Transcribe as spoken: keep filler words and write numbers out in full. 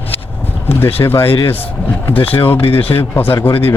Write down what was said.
দেশে বাইরে, দেশে ও বিদেশে প্রচার করে দিবেন।